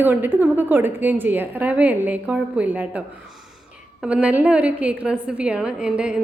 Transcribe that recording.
കൊണ്ടിട്ട് നമുക്ക് കൊടുക്കുകയും ചെയ്യാം. റവയല്ലേ, കുഴപ്പമില്ല കേട്ടോ. അപ്പം നല്ല ഒരു കേക്ക് റെസിപ്പിയാണ്. എന്റെ.